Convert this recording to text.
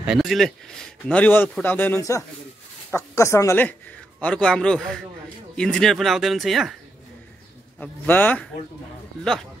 हैन नरिवल फुटाउँदै हुनुहुन्छ टक्कसँगले। अर्को हाम्रो इन्जिनियर पनि आउँदै हुनुहुन्छ यहाँ। अब ल।